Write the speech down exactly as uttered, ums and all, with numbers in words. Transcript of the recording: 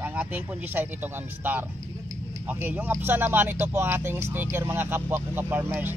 Ang ating fungicide itong Amistar. Okay, yung Apsa naman, ito po ang ating sticker mga kapwa ko ka-farmers.